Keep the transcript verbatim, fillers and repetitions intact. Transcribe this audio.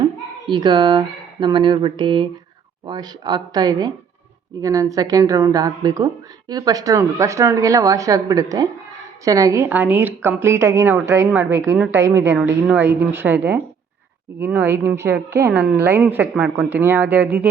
ಈಗ ನಮ್ಮ ಮನೆಯವ್ರ ಬಟ್ಟೆ ವಾಶ್ ಆಗ್ತಾಯಿದೆ. ಈಗ ನಾನು ಸೆಕೆಂಡ್ ರೌಂಡ್ ಹಾಕಬೇಕು. ಇದು first round. First ರೌಂಡ್ಗೆಲ್ಲ wash ಆಗಿಬಿಡುತ್ತೆ ಚೆನ್ನಾಗಿ. ಆ ನೀರು ಕಂಪ್ಲೀಟಾಗಿ ನಾವು ಡ್ರೈನ್ ಮಾಡಬೇಕು. ಇನ್ನೂ ಟೈಮ್ ಇದೆ ನೋಡಿ, ಇನ್ನೂ ಐದು ನಿಮಿಷ ಇದೆ. ಈಗ ಇನ್ನೂ ಐದು ನಿಮಿಷಕ್ಕೆ ನಾನು ಲೈನಿಂಗ್ ಸೆಟ್ ಮಾಡ್ಕೊತೀನಿ. ಯಾವ್ದು.